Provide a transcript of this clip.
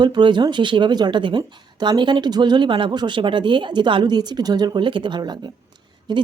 প্রয়োজন সেইভাবে জলটা দেবেন। তো আমি এখানে একটু ঝোলঝোলই বানাবো সর্ষে বাটা দিয়ে, যেহেতু আলু দিয়েছি একটু ঝোলঝোল করলে খেতে ভালো লাগবে। যদি।